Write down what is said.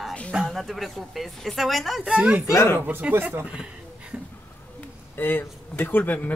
Ay, no, no te preocupes. ¿Está bueno el trago? Sí, claro, por supuesto. Disculpen, ¿me